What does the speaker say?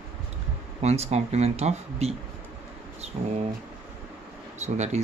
One's complement of B. So that is